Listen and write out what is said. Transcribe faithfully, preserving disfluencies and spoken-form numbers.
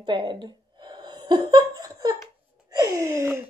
Bed.